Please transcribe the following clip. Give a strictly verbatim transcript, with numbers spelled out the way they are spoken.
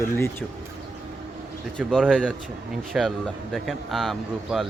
লিচু, লিচু বড় হয়ে যাচ্ছে ইনশাআল্লাহ। দেখেন আম রূপালি।